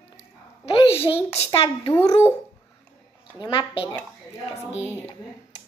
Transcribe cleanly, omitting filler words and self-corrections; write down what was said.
Gente, tá duro. Que nem uma pedra. Consegui.